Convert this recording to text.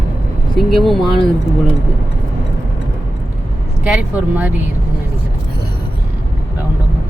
சிங்கமும் மானும் இருக்குது போல இருக்குது. கேரிஃபோர் மாதிரி இருக்குன்னு நினைக்கிறேன். ரவுண்டாக.